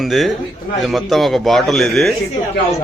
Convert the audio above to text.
ఉంది. ఇది మొత్తం ఒక బాటిల్ ఇది.